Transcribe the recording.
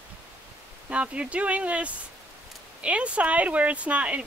Now if you're doing this inside where it's not